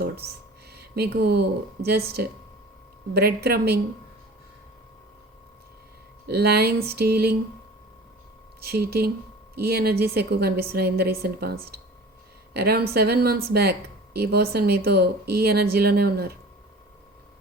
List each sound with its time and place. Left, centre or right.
0.7 s speech: right
6.2 s speech: right
8.6 s speech: right